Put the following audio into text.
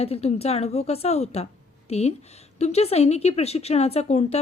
तुमचा अनुभव कसा होता? 3. तुमच्या सैनिकी प्रशिक्षणाचा कोणता